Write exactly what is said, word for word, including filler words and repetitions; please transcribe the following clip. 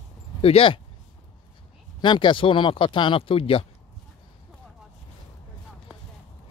Ugye? Nem kell szólnom a Katának, tudja.